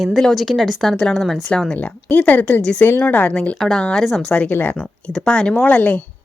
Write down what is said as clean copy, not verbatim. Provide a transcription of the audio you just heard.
എന്ത് ലോജിക്കിന്റെ അടിസ്ഥാനത്തിലാണെന്ന് മനസ്സിലാവുന്നില്ല. ഈ തരത്തിൽ ജിസേലിനോടായിരുന്നെങ്കിൽ അവിടെ ആരും സംസാരിക്കില്ലായിരുന്നു. ഇതിപ്പോൾ അനുമോളല്ലേ.